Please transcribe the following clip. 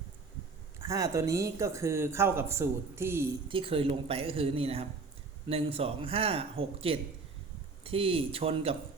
5 ตัวนี้ก็คือเข้ากับสูตรที่เคยลงไปก็คือนี่นะครับ 1 2 5 6 7 ที่ชนกับ